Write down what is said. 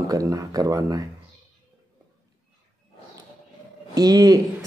करना, करवाना है। ये।